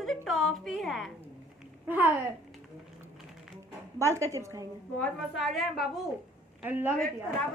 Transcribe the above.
Toffee है। बाल का चिप्स खाएंगे। बहुत मसाले हैं बाबू। I love it यार। खराब।